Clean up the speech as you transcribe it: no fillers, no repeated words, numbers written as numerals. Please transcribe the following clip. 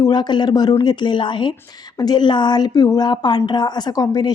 पिवळा कलर भरून घेतलेला आहे, म्हणजे लाल, पिवळा, पांढरा असा कॉम्बिनेशन.